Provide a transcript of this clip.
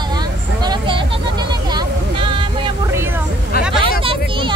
Pero que esto no tiene gracia. No, es muy aburrido. Antes sí.